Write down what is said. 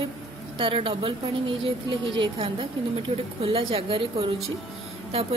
ତାର ଡବଲ ପାଣି ନେଇଯାଇଥିଲେ ହେଇଯାଇଥାନ୍ତା, କିନ୍ତୁ ମୁଁ ଏଠି ଗୋଟେ ଖୋଲା ଜାଗାରେ କରୁଛି। ତାପରେ।